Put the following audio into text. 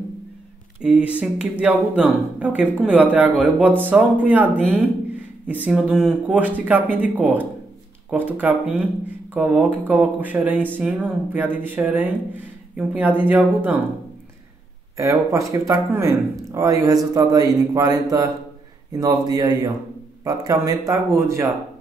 E 5 quilos de algodão. É o que ele comeu até agora. Eu boto só um punhadinho em cima de um costo de capim de corte. Corto o capim, coloco e coloco o xerém em cima, um punhadinho de xerém e um punhadinho de algodão. É o pasto que ele está comendo. Olha aí o resultado aí, em 49 dias aí, ó. Praticamente tá gordo já.